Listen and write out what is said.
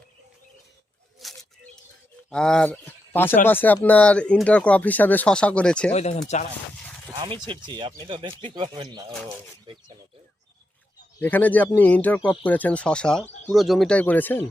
আর পাশে পাশে আপনার ইন্টারক্রপ হিসাবে শশা করেছে। ওই দেখেন চারা আমি ছিটছি, আপনি তো দেখতেই পাবেন না। ও দেখছেন ওটা। এখানে যে আপনি ইন্টারক্রপ করেছেন শশা, পুরো জমিটাই করেছেন?